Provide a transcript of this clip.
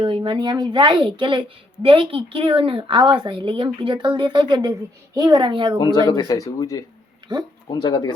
ওই মানে আমি যাই কেলে দেখি কি রে ওই আওয়াজ আয় লেগে আমি পিঠে তল দিয়ে সাইকেল দেখছি। এইবার আমি হ্যাঁ। কোন জায়গা থেকে চাইছো? ওই যে। হ্যাঁ? কোন জায়গা থেকে?